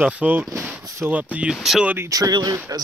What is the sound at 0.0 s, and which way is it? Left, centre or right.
Speech, right.